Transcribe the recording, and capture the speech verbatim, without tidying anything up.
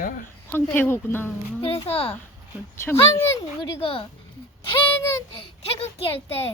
황태호구나. 그래서 참. 황은 우리가 태는 태극기 할 때.